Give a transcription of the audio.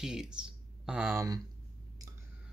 T's.